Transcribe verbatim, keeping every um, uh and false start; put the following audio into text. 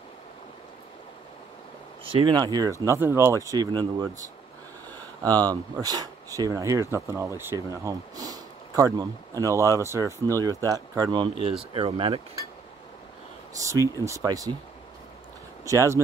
Shaving out here is nothing at all like shaving in the woods. Um, or shaving out here is nothing at all like shaving at home. Cardamom. I know a lot of us are familiar with that. Cardamom is aromatic, sweet and spicy. Jasmine.